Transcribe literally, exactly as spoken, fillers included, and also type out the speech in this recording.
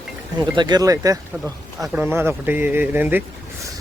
ఇంకా దగ్గరలో అయితే అదో అక్కడ ఉన్నది ఒకటి, ఇదేంది.